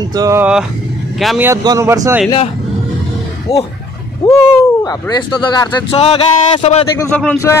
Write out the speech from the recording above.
त काम याद गर्नुपर्छ होइन। हाम्रो यस्तो जग्गाहरू चाहिँ छ गाइस, तपाईँले देख्न सक्नुहुन्छ।